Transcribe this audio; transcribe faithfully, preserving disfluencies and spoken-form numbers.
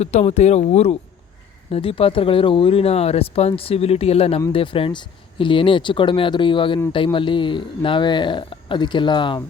ಸುತ್ತಮುತ್ತ ಇರೋ ಊರು, ನದಿ ಪಾತ್ರಗಳಿರೋ ಊರಿನ ರೆಸ್ಪಾನ್ಸಿಬಿಲಿಟಿ ಎಲ್ಲ ನಮ್ಮದೇ ಫ್ರೆಂಡ್ಸ್. ಇಲ್ಲಿ ಏನೇ ಹೆಚ್ಚು ಕಡಿಮೆ ಆದರೂ ಇವಾಗಿನ ಟೈಮಲ್ಲಿ ನಾವೇ ಅದಕ್ಕೆಲ್ಲ.